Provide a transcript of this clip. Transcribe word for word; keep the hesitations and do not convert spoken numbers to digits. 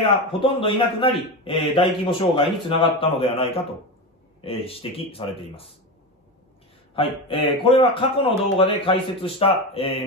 がほとんどいなくなり、えー、大規模障害につながったのではないかと、えー、指摘されています。はい。えー、これは過去の動画で解説した、えー